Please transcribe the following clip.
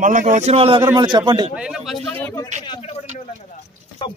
మళ్ళీ వచ్చిన వాళ్ళ దగ్గర మళ్ళీ చెప్పండి.